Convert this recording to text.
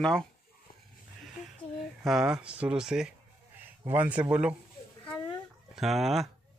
सुनाओ। हाँ, शुरू से 1 से बोलो। हाँ।